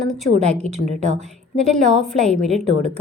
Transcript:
ഒന്ന് ചൂടാക്കിയിട്ടുണ്ട് കേട്ടോ. എന്നിട്ട് ലോ ഫ്ലെയിമിൽ ഇട്ട് കൊടുക്കുക.